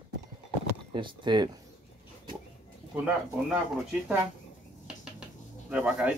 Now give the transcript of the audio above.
Con una brochita rebajadita.